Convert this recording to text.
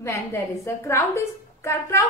When there is a crowded